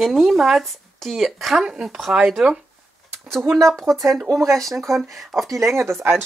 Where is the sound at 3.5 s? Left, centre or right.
Centre.